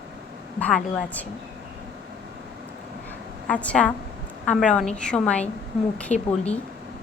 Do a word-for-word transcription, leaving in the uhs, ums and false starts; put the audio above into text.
ভালো আছেন। আচ্ছা, আমরা অনেক সময় মুখে বলি।